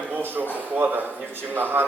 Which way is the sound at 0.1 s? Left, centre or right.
Right.